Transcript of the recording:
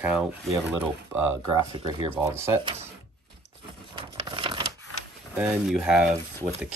Count. We have a little graphic right here of all the sets. Then you have what the